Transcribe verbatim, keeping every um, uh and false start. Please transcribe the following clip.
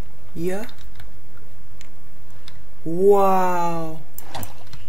Yeah. Wow.